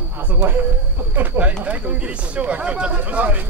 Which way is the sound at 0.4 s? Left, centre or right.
Right.